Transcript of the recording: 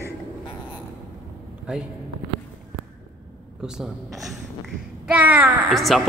Ai. Kas tā? Tā. Es cepu.